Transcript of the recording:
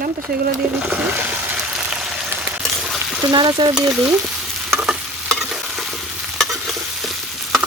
তো সেগুলো দিয়ে দিচ্ছি। একটু নাড়াচাড়া দিয়ে দিই।